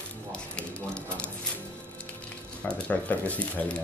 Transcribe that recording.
ងាប់ត្រីមុនតោះ ហើយទៅទឹកវាស៊ីត្រី។